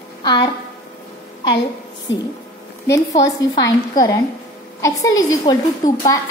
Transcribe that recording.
R L C. Then first we find current. XL is equal to 2 pi.